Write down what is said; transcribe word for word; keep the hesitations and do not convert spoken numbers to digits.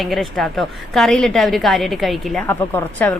ഭയങ്കര ഇഷ്ടമാണ് കേട്ടോ. കറിയിലിട്ട് അവർ കാര്യമായിട്ട് കഴിക്കില്ല. അപ്പോൾ കുറച്ച് അവർക്ക്.